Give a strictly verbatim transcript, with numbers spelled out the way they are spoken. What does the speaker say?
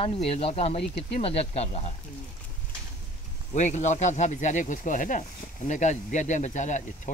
ये लड़का हमारी कितनी मदद कर रहा है। वो एक लड़का था बेचारे को, उसको है ना, हमने कहा दे दें बेचारा।